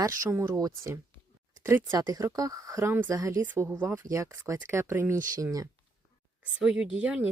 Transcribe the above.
році. В 30-х роках храм взагалі слугував як складське приміщення. Свою діяльність.